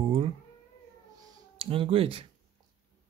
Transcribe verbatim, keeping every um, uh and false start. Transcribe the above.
And great.